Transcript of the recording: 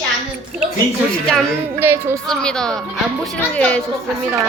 않은 그런 보시지 않는 게 좋습니다. 안 보시는 게 좋습니다.